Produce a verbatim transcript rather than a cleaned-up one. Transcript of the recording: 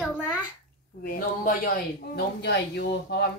นะ นมบ่ย่อย นมย่อยอยู่ เพราะว่า